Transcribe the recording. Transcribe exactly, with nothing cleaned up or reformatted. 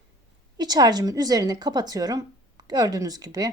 İç harcımın üzerine kapatıyorum. Gördüğünüz gibi.